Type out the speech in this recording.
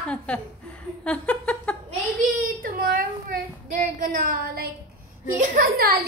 Maybe tomorrow they're gonna like.